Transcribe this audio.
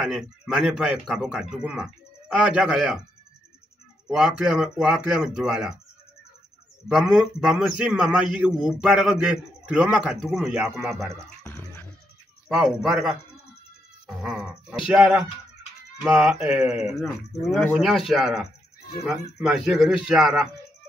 Mani pa kabu ka duguma. A jakaliya. Wa kileŋ duwala. Bamu si mama yi wu barga ge kiloma ka dugumu ya kuma barga. Pa wu barga. Shara ma nugunya shara ma zegere shara.